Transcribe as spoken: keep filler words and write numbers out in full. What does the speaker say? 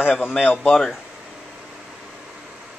I have a male butter.